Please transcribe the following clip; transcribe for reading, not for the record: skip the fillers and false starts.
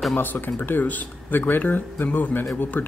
A muscle can produce, the greater the movement it will produce.